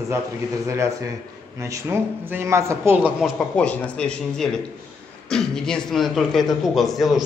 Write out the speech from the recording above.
Завтра гидроизоляцией начну заниматься. Пол, может, попозже, на следующей неделе. Единственное, только этот угол сделаю.